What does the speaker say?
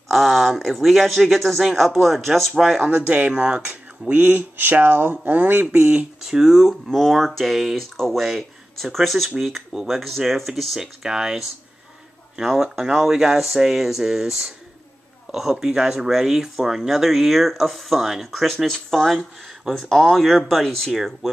If we actually get this thing uploaded just right on the day mark, we shall only be 2 more days away to Christmas week with Wegg 056, guys. And all we gotta say is I hope you guys are ready for another year of fun, Christmas fun, with all your buddies here.